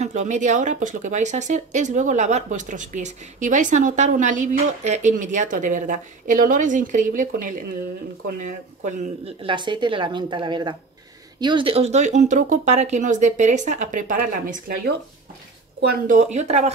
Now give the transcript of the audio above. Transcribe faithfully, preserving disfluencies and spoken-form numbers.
Ejemplo, media hora, pues lo que vais a hacer es luego lavar vuestros pies y vais a notar un alivio eh, inmediato, de verdad. El olor es increíble con el, el, con el, con el aceite de la menta, la verdad. Y os, os doy un truco para que no os dé pereza a preparar la mezcla. Yo, cuando yo trabajo